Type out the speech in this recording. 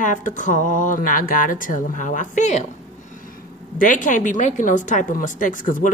Have to call and I gotta tell them how I feel. They can't be making those type of mistakes, because what